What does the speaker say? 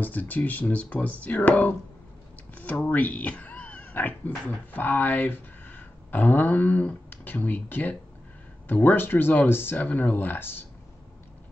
Constitution is +0, 3. 5. Can we get the worst result is 7 or less.